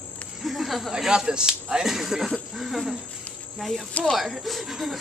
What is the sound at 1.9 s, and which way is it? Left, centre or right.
Speech, centre.